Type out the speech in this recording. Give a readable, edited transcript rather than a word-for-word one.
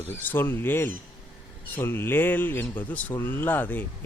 சொல்லேல், சொல்லேல் என்பது சொல்லாதே.